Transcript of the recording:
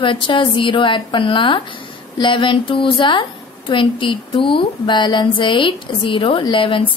வச்சா 0 ஆட் பண்ணலாம். 11 2s are 22, balance 8, 0, 11.